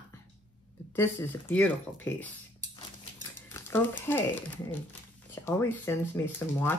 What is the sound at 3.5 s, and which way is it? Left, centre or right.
Speech, centre.